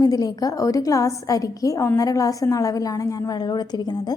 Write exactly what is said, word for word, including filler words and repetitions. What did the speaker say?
ഇതിലേക്ക് ഒരു ഗ്ലാസ് അരിക്ക് ഒന്നര ഗ്ലാസ് എന്ന അളവിലാണ് ഞാൻ വെള്ളം എടുത്തിരിക്കുന്നത്.